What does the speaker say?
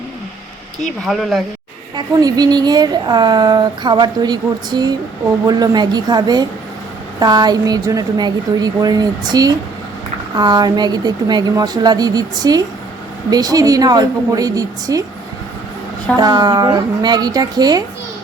কি ভালো লাগে। এখন ইভিনিংয়ের খাবার তৈরি করছি। ও বলল ম্যাগি খাবে, তাই মেয়ের জন্য একটু ম্যাগি তৈরি করে নিচ্ছি। আর ম্যাগিতে একটু ম্যাগি মশলা দিয়ে দিচ্ছি, বেশি দিই না, অল্প করেই দিচ্ছি। তা ম্যাগিটা খেয়ে।